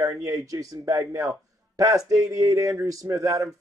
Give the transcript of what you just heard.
Garnier, Jason Bagnell. Past 88, Andrew Smith, Adam